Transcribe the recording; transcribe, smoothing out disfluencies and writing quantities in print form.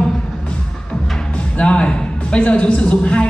Rồi, bây giờ chú sử dụng hai.